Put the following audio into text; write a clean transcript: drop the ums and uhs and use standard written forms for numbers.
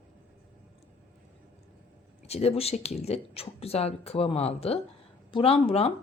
İçi de bu şekilde çok güzel bir kıvam aldı. Buram buram.